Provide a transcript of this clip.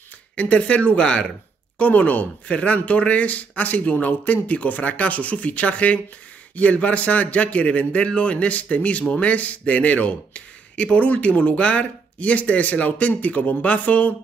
En tercer lugar, cómo no, Ferran Torres ha sido un auténtico fracaso su fichaje y el Barça ya quiere venderlo en este mismo mes de enero. Y por último lugar, y este es el auténtico bombazo,